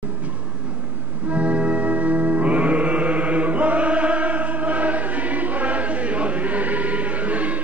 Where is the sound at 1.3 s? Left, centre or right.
Right.